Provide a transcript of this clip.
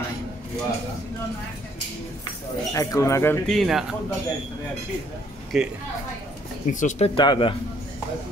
Ecco una cantina che insospettata.